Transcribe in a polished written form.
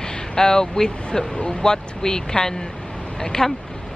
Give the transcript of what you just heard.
With what we can camp.